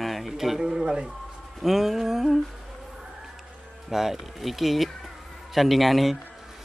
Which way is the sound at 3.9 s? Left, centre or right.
Centre.